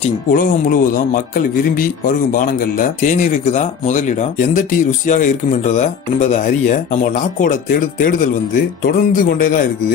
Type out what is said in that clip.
உலகம் முழுவதும் மக்கள் விரும்பி பருகும் பானங்கள்ல தேநீருக்கு தான் முதலிடம். எந்த டீ ருசியாக இருக்கும் என்பதை அறிய நம்ம நாக்கோட தேடுதல் வந்து தொடர்ந்து கொண்டே தான் இருக்குது.